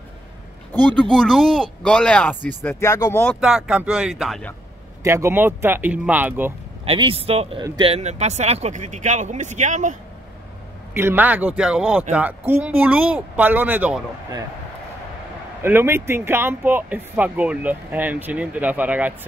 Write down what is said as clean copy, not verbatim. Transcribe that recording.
Kudbulu, gol e assist. Thiago Motta, campione d'Italia. Thiago Motta, il mago. Hai visto? Passalacqua criticava, come si chiama? Il mago Thiago Motta. Kumbulu, pallone d'oro. Lo mette in campo e fa gol. Non c'è niente da fare, ragazzi.